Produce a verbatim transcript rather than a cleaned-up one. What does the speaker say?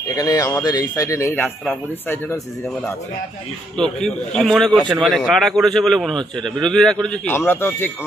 এখানে আমাদের এই সাইডে নেই, রাস্তার অপোজিট সাইডে সিসি ক্যামেরা আছে। তো কি কি মনে করছেন, মানে কারা করেছে বলে মনে হচ্ছে? এটা বিরোধীরা করেছে কি? আমরা তো ঠিক।